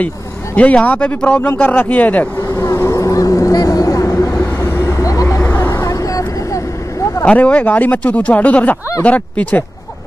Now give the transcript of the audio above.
ये यहाँ पे भी प्रॉब्लम कर रखी है देख। अरे ओए गाड़ी मत छू, तू छोड़, उधर जा, उधर हट पीछे।